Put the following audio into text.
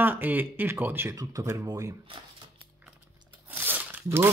E il codice è tutto per voi.